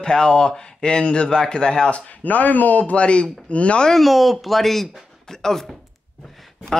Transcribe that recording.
Power in the back of the house. No more bloody of.